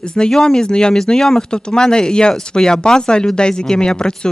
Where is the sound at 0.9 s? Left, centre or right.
Centre.